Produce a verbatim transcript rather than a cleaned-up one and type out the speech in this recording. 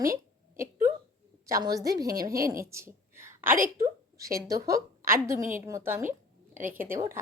আমি একটু চামচ দিয়ে ভেঙে ভেঙে নিচ্ছি। আর একটু সেদ্ধ হোক, আর দু মিনিট মতো আমি রেখে দেবো।